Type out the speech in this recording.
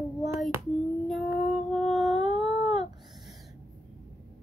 Right now.